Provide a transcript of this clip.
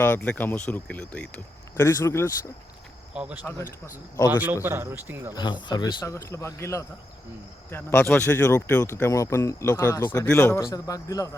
काळातले कामं सुरू केले होते इथं. कधी सुरू केलं सर? ऑगस्ट. ऑगस्टपासून. ऑगस्ट लवकर हार्वेस्टिंग झालं. हां, हार्वेस्ट. 26 ऑगस्टला बाग गेला होता. त्यानंतर 5 वर्षाचे रोपटे होते, त्यामुळे आपण लवकरात लवकर दिलं होतं. 4.5 वर्षात बाग दिला होता.